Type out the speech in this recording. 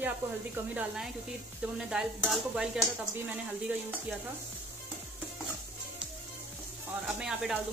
आपको हल्दी कम ही डालना है क्योंकि जब हमने दाल को बॉईल किया था तब भी मैंने हल्दी का यूज़ किया था। और अब मैं यहाँ पे डाल दूँगी।